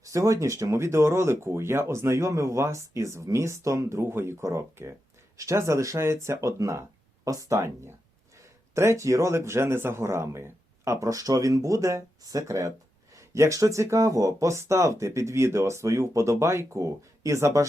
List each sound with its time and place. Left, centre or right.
0.0 s speech: right
8.7 s speech: right